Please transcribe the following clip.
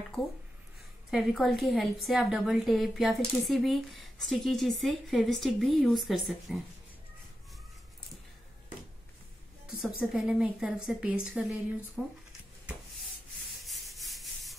को फेविकॉल की हेल्प से आप डबल टेप या फिर किसी भी स्टिकी चीज से फेविस्टिक भी यूज कर सकते हैं। तो सबसे पहले मैं एक तरफ से पेस्ट कर ले रही हूँ उसको।